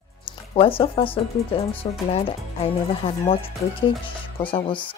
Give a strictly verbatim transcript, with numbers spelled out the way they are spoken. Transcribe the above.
Well, so far so good. I'm so glad I never had much breakage because I was